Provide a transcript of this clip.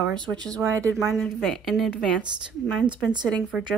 Hours, which is why I did mine in advanced. Mine's been sitting for just